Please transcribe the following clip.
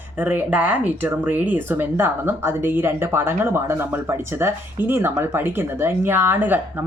ഡയാമീറ്ററും റേഡിയസും എന്താണെന്നും അതിന്റെ ഈ രണ്ട് പടങ്ങളുമാണ് നമ്മൾ പഠിച്ചത്. ഇനി നമ്മൾ പഠിക്കുന്നത് ഞാണുകൾ.